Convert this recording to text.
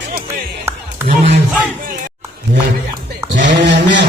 ยังไง เนี่ยขอเวลานอก